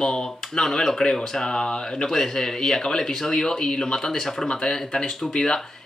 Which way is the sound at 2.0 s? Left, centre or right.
Centre.